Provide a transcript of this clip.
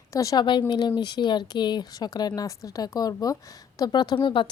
তো সবাই মিলেমিশে আর কি সকালের নাস্তাটা করব। তো প্রথমে।